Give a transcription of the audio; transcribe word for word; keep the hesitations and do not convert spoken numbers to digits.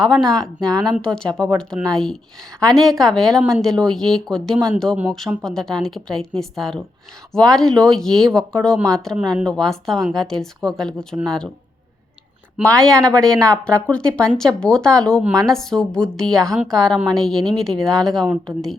భావన జ్ఞానంతో చెప్పబడుతున్నాయి. అనేక వేల మందిలో ఏ కొద్ది మందో మోక్షం పొందటానికి ప్రయత్నిస్తారు. వారిలో ఏ ఒక్కడో మాత్రం నన్ను వాస్తవంగా తెలుసుకోగలుగుతున్నారు. మాయ అనబడే నా ప్రకృతి పంచభూతాలు, మనస్సు, బుద్ధి, అహంకారం అనే ఎనిమిది విధాలుగా ఉంటుంది.